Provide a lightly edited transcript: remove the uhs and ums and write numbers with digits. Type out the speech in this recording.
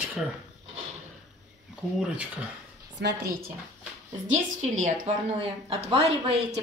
Курочка. Смотрите, здесь филе отварное. Отвариваете.